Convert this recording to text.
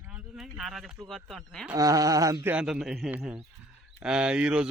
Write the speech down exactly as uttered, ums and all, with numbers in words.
నారాజు ఎప్పుడు కొత్త ఉంటున్నాయి. ఆ, అంతే అంటున్నాయి. ఆ, ఈరోజు.